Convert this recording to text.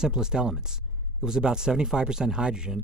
Simplest elements. It was about 75% hydrogen.